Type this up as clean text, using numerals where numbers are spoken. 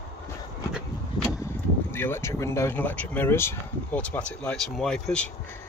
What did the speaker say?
The electric windows and electric mirrors, automatic lights and wipers.